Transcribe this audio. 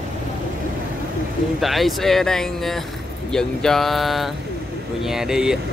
Hiện tại xe đang dừng cho người nhà đi.